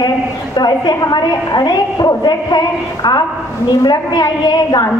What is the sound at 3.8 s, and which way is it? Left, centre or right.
A man's voice, left.